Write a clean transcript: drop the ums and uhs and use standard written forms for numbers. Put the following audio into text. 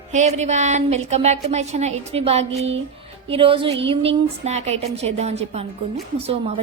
Hey everyone, welcome back to my channel. It's me Bhagi. ఈరోజు evening snack item చేద్దామని చెప్పి అనుకున్నాం. So మా